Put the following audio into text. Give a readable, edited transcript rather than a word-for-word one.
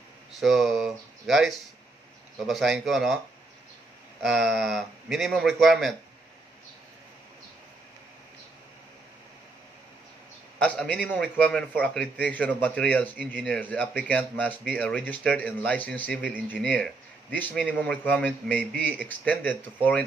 So, guys, babasahin ko, no? Minimum requirement. As a minimum requirement for accreditation of materials engineers, the applicant must be a registered and licensed civil engineer. This minimum requirement may be extended to foreign